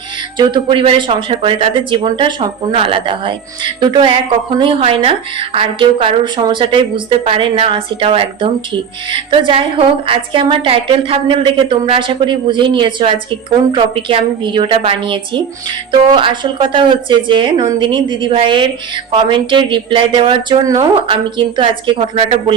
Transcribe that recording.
যৌথ পরিবারে সংসার করে তাদের জীবনটা সম্পূর্ণ আলাদা হয়। দুটো এক কখনোই হয় না, আর কেউ কারোর সমস্যাটাই বুঝতে পারে না, সেটাও একদম ঠিক। তো যাই হোক, আজকে আমার টাইটেল থাম্বনেল দেখে তোমরা আশা করি বুঝেই নিয়েছো আজকে কোন টপিকে আমি ভিডিওটা বানিয়েছি। তো আসল কথা হচ্ছে যে নন্দিনী দিদিভাইয়ের কমেন্টের রিপ্লাই দেওয়ার জন্য আমি কিন্তু আজকে ঘটনাটা বলে।